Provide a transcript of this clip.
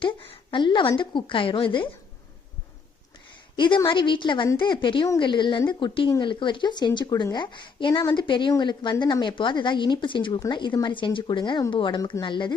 நல்லா வந்து குக் ஆயிரும். இது மாதிரி வீட்டில் வந்து பெரியவங்களுலேருந்து குட்டிங்களுக்கு வரைக்கும் செஞ்சு கொடுங்க. ஏன்னா வந்து பெரியவங்களுக்கு வந்து நம்ம எப்போவாவது ஏதாவது இனிப்பு செஞ்சு கொடுக்கணும்னா இது மாதிரி செஞ்சு கொடுங்க, ரொம்ப உடம்புக்கு நல்லது.